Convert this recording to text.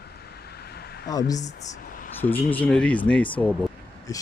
Abi biz sözümüzün eriyiz, neyse o.